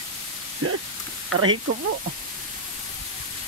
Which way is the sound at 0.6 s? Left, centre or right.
Right.